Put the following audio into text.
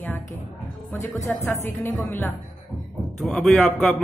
यहाँ के मुझे कुछ अच्छा सीखने को मिला। तो अभी आपका।